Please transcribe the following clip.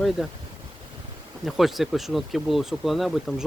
Вийде. Не хочеться якось, щоб воно таке було все коли-небудь, там.